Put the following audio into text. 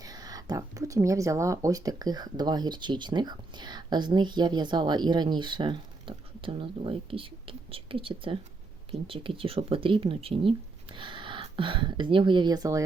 Так, потім я взяла ось таких два гірчичних. З них я в'язала і раніше. Так, що це у нас два якісь кінчики, чи це кінчики ті, що потрібно, чи ні. З нього я в'язала.